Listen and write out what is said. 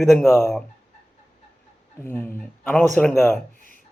విధంగా అనవసరంగా.